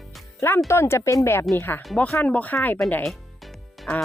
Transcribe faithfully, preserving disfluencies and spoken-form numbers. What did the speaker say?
ลำต้นจะเป็นแบบนี้ค่ะบ่ขั้นบ่ค่ายปานใด